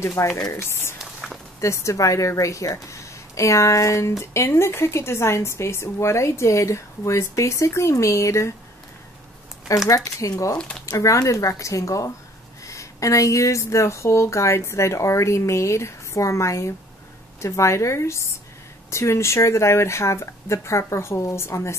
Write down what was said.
Dividers. This divider right here. And in the Cricut Design Space, what I did was basically made a rectangle, a rounded rectangle, and I used the hole guides that I'd already made for my dividers to ensure that I would have the proper holes on this.